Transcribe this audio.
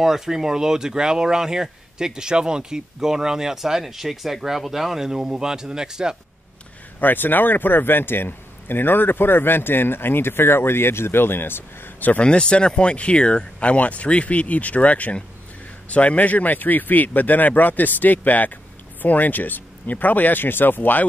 Or three more loads of gravel around here. Take the shovel and keep going around the outside, and it shakes that gravel down, and then we'll move on to the next step. All right, so now we're gonna put our vent in. And in order to put our vent in, I need to figure out where the edge of the building is. So from this center point here, I want 3 feet each direction. So I measured my 3 feet, but then I brought this stake back 4 inches. And you're probably asking yourself, why